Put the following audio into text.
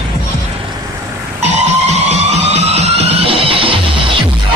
(no speech)